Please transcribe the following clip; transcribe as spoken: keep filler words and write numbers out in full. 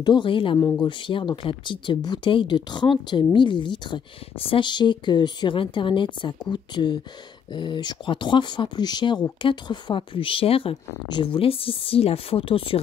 Doré la montgolfière, donc la petite bouteille de trente millilitres. Sachez que sur internet ça coûte euh, euh, je crois trois fois plus cher ou quatre fois plus cher. Je vous laisse ici la photo sur.